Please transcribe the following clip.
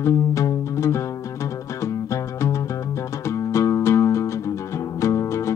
(no speech)